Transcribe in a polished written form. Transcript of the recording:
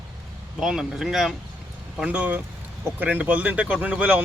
బాగుందండి నిజంగా. పండు ఒక్క 2 పళ్ళు తింటే కడుపు నిండిపోయేలా.